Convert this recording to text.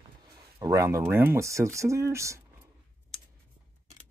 Around the rim with scissors.